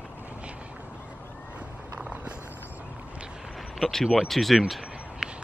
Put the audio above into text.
Not too wide, too zoomed.